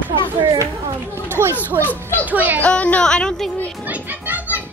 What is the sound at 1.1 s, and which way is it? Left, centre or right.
Speech, right.